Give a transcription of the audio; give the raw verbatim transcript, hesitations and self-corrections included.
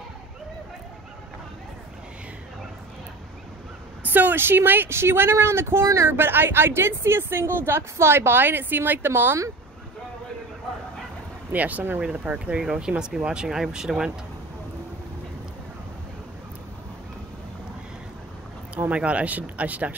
So she might, she went around the corner, but I, I did see a single duck fly by and it seemed like the mom. Yeah, she's on her way to the park. There you go. He must be watching. I should have went. Oh my god, I should, I should actually.